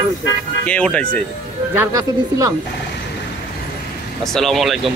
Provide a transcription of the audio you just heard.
কে উঠাইছে? যার কাছে দিছিলাম। আসসালামু আলাইকুম।